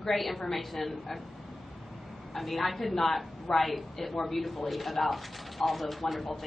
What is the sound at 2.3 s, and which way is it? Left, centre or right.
A woman's voice, centre.